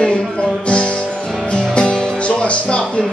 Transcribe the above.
Parts. So I stopped in.